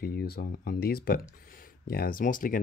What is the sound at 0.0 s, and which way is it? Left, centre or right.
Speech, left.